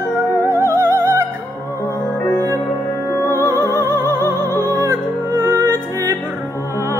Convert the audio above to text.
De tes bras.